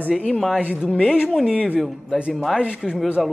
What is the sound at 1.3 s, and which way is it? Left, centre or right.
A man's voice, centre.